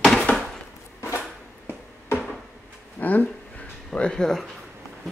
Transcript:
And right here.